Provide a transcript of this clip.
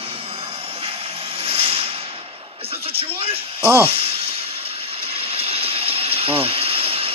Is this what you wanted? Oh. Oh.